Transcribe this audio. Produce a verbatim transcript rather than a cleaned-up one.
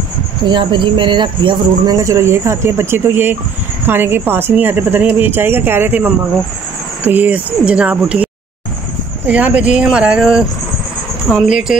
तो यहाँ पे जी मैंने रख दिया फ्रूट, मैंने कहा चलो ये खाते हैं बच्चे, तो ये खाने के पास ही नहीं आते, पता नहीं अभी ये चाय का कह रहे थे मम्मा को, तो ये जनाब उठ गए। तो यहाँ पे जी हमारा आमलेट।